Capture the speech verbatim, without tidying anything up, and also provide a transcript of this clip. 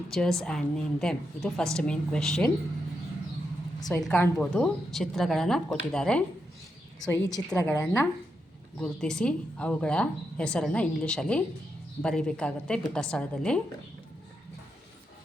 Pictures and name them. ಇದು first main question. So ಇಲ್ಲಿ ಕಾಣ್ಬೋದು, ಚಿತ್ರಗಳನ್ನು ಕೊಟ್ಟಿದ್ದಾರೆ. ಸೊ ಈ ಚಿತ್ರಗಳನ್ನು ಗುರುತಿಸಿ ಅವುಗಳ ಹೆಸರನ್ನು ಇಂಗ್ಲೀಷಲ್ಲಿ ಬರೀಬೇಕಾಗುತ್ತೆ ಬಿಟ್ಟ ಸ್ಥಳದಲ್ಲಿ.